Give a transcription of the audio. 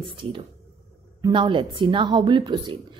0. Now let's see, now how will we proceed?